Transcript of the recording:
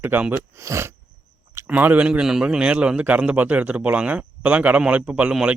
காம்பு. மாடு வேணுங்கிற நண்பர்கள் நேரில் வந்து கறந்து பார்த்து எடுத்துகிட்டு போகலாங்க. இப்போ தான் கடை முளைப்பு பல்லு முளை.